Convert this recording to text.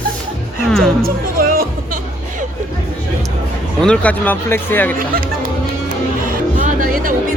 저 엄청 먹어요. 오늘까지만 flex 해야겠다. 아, 나 옛날 오비.